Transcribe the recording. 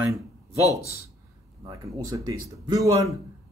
Volts. And I can also test the blue one.